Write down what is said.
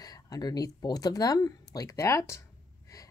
Underneath both of them, like that.